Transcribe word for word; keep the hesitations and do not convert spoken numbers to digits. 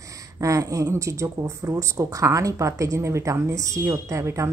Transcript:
इन चीज़ों को, फ्रूट्स को खा नहीं पाते जिनमें विटामिन सी होता है, विटामिन।